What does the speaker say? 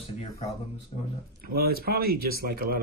Severe problems going on? Well, it's probably just like a lot of